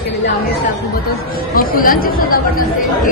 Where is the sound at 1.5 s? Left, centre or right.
Left.